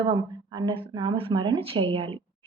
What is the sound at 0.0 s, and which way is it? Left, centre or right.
Speech, centre.